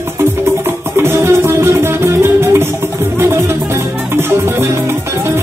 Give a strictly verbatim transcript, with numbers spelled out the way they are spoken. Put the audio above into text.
(no speech)